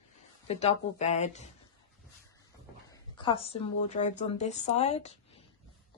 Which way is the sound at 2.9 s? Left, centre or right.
Centre.